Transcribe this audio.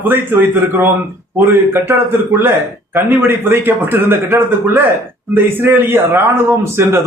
புதைத்து வைத்திருக்கிறோம். ஒரு கட்டடத்திற்குள்ள கன்னிவெடி புதைக்கப்பட்டிருந்த கட்டடத்துக்குள்ள இந்த இஸ்ரேலிய ராணுவம் சென்றது.